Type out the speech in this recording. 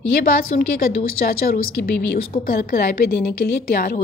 ये बात सुन के कद्दूस चाचा और उसकी बीवी उसको घर किराए पे देने के लिए तैयार हो।